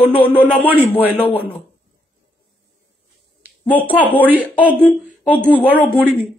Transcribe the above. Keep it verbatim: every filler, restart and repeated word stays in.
Ló lọ́mọ́rìn mọ́ ẹ lọ́wọ́ lọ. Mo kọ́ borí ogun ogun ìwọ́rọ̀gùn rí ni.